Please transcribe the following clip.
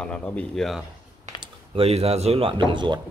Nó bị gây ra rối loạn đường ruột.